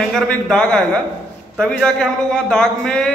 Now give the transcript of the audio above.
Hanger में एक दाग आएगा, तभी जाके हम लोग वहाँ दाग में।